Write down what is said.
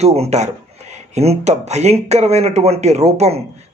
ఉంటారు. ఇంత భయంకరమైనటువంటి రూపం.